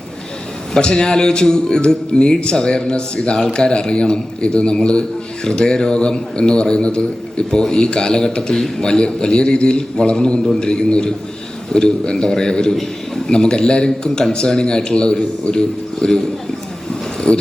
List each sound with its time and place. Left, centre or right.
0.8 s a man's voice: centre
17.3 s a man's voice: left